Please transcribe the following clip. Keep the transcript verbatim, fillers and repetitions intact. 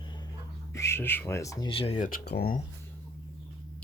Przyszła jest nieziajeczką.